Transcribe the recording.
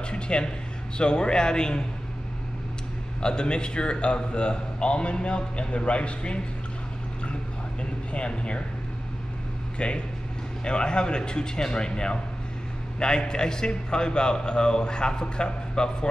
210. So we're adding the mixture of the almond milk and the rice drink in the pan here. Okay, and I have it at 210 right now. Now I say probably about half a cup, about 4.